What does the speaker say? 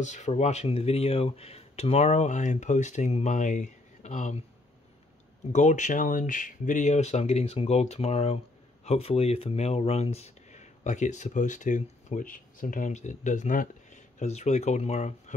For watching the video. Tomorrow I am posting my gold challenge video, so I'm getting some gold tomorrow. Hopefully, if the mail runs like it's supposed to, which sometimes it does not, because it's really cold tomorrow.